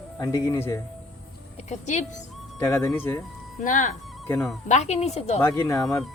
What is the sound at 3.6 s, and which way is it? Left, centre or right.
Speech, left.